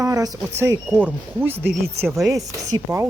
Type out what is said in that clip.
Зараз оцей корм кусь, дивіться, весь, всі паучі.